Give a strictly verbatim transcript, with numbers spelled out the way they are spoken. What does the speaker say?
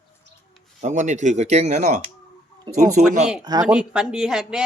ทั้งวันนี้ถือกับเก่งนะเนาะศูนย์ศูนย์เนาะ หาคน วันนี้ฝันดีแฮกเด้